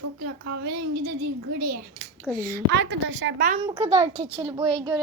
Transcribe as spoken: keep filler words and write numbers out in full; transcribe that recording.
Çok güzel, kahverengi de değil, gri. Gri. Arkadaşlar, ben bu kadar keçeli boya göre.